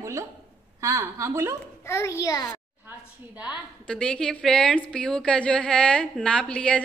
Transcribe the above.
बोलो, हाँ हाँ बोलो। तो देखिए फ्रेंड्स, पीयू का जो है नाप लिया।